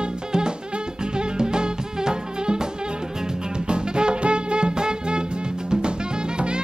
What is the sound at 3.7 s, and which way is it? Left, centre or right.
Music, right.